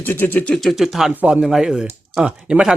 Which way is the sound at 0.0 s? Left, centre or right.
Left.